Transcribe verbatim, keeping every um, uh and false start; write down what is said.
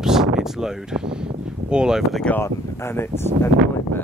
Its load all over the garden, and it's a nightmare.